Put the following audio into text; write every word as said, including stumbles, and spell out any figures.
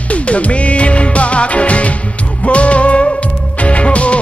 Come in, Bakabi. Whoa, whoa.